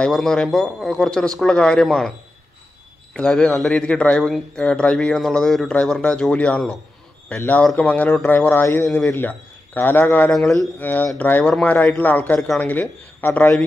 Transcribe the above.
Driver എന്ന് പറയുമ്പോൾ കുറച്ച് റിസ്ക്കുള്ള കാര്യമാണ്. അതായത് നല്ല രീതിക്ക് ഡ്രൈവ് ചെയ്യണം എന്നുള്ളത് ഒരു ഡ്രൈവറിന്റെ ജോലിയാണല്ലോ. അപ്പോൾ എല്ലാവർക്കും അങ്ങനെ ഒരു ഡ്രൈവറായി എന്ന് വരില്ല. കാലാകാലങ്ങളിൽ ഡ്രൈവർമാരായിട്ടുള്ള ആൾക്കാർക്കാണെങ്കിൽ ആ ഡ്രൈവിംഗ്.